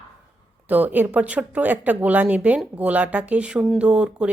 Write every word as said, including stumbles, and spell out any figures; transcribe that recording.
তো এরপর ছোট্ট একটা গোলা নেবেন, গোলাটাকে সুন্দর করে।